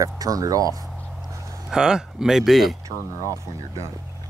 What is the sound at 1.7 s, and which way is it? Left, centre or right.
Speech, centre.